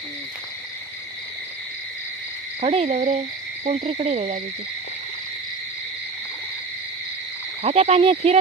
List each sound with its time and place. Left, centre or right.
2.6 s speech: right
7.6 s speech: right